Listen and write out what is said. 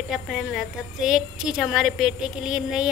बेटा पहन रहा था। तो एक चीज़ हमारे बेटे के लिए नई।